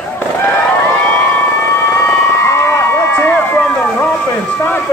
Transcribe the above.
All right, let's hear from the romping, stomping.